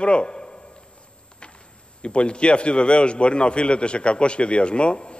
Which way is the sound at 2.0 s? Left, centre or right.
Left.